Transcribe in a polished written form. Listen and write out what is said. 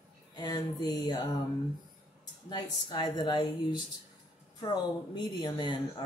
and the night sky that I used pearl medium in.